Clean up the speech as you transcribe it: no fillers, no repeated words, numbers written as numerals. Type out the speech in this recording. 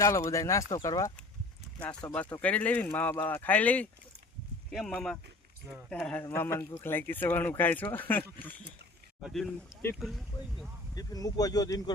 ચાલો બધા નાસ્તો કરવા, નાસ્તો બાસ્તો કરી લેવી ને માવા બાવા ખાઈ લેવી. કેમ મામા? મામાને ભૂખ લાગી, સવાણું ખાય છો. ટિફિન મૂકવા ગયો.